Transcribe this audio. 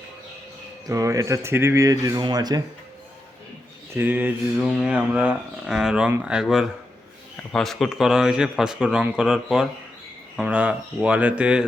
তো এটা 3 BHK room আছে। 3 BHK রুমে আমরা রং একবার ফার্স্ট কোট করা হয়েছে। ফার্স্ট কোট রং করার পর আমরা ওয়ালেতে।